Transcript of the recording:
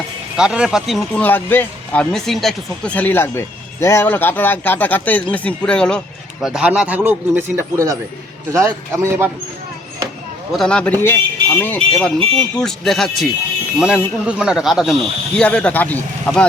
কাটারের পাতি নতুন লাগবে আর মেশিনটা একটু শক্তিশালী লাগবে। দেখা গেলো কাটা কাটতে মেশিন পুড়ে গেলো, বা ধার না থাকলেও কিন্তু মেশিনটা পুড়ে যাবে। তো যাই হোক, আমি এবার কথা না বেরিয়ে আমি এবার নতুন টুলস দেখাচ্ছি, মানে নতুন টুলস মানে ওটা কাটার জন্য কীভাবে ওটা কাটি আপনারা।